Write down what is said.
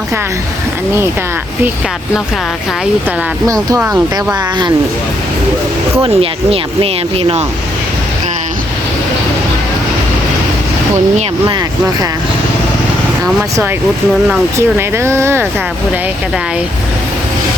ค่ะ อันนี้ก็พิกัดเนาะค่ะ ขายอยู่ตลาดเมืองทอง แต่ว่าหัน คนอยากเงียบแน่พี่น้อง ค่ะ คนเงียบมากเนาะค่ะ เอามาซอยอุดหนุนน้องคิวในอยเด้อค่ะ ผู้ใดก็ได้